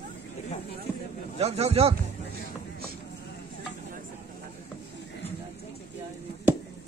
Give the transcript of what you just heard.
झक झक झक।